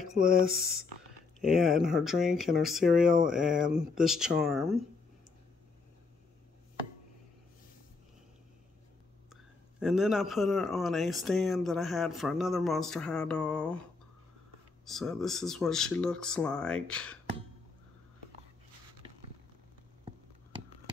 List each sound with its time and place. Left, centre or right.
0.2 s speech: right
1.4 s speech: centre
9.3 s a man's voice: centre
14.9 s speech: centre